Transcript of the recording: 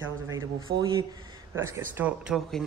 Available for you. But let's get start talking.